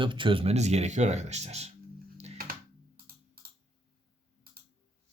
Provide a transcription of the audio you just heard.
Çözmeniz gerekiyor arkadaşlar.